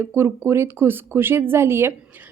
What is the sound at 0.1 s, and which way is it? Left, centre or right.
A woman's voice, right.